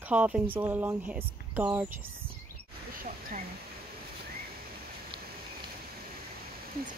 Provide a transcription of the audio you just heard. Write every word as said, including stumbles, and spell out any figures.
Carvings all along here is gorgeous. The shot tower. It's